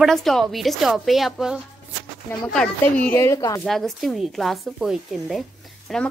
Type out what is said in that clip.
ഇവിടെ video stop ചെയ്യാം. അപ്പോൾ നമുക്ക് അടുത്ത വീഡിയോയിൽ കാണാം. ആഗസ്റ്റ് ക്ലാസ് പോയിട്ടുണ്ട്. നമുക്ക്.